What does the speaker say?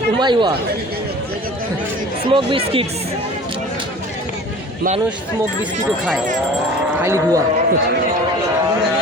উমাইওয়া smoke biscuits, মানুষ smoke বিস্কিটও খায়, খালি ধোয়া।